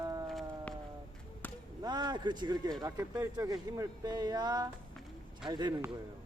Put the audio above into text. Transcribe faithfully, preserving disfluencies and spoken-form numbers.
나, 그렇지, 그렇게 라켓 뺄 적에 힘을 빼야 잘 되는 거예요.